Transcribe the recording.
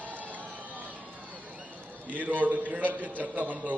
ஈரோடு கிழக்கு சட்டமன்ற.